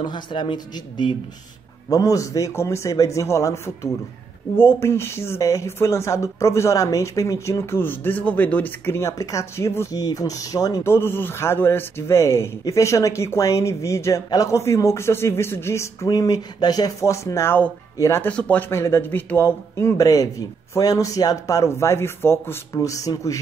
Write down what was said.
Rastreamento de dedos. Vamos ver como isso aí vai desenrolar no futuro. O OpenXR foi lançado provisoriamente, permitindo que os desenvolvedores criem aplicativos que funcionem em todos os hardwares de VR. E fechando aqui com a Nvidia, ela confirmou que seu serviço de streaming da GeForce Now irá ter suporte para a realidade virtual em breve. Foi anunciado para o Vive Focus Plus 5G.